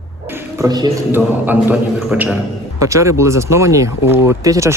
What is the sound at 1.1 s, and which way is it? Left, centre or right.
Speech, right.